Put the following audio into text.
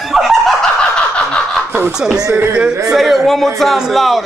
Oh, tell us, say it again. Say it one more time louder.